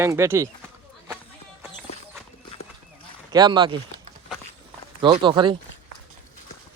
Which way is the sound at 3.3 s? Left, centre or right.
Centre.